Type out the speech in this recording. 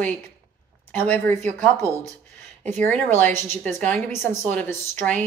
Week. However, if you're coupled, if you're in a relationship, there's going to be some sort of a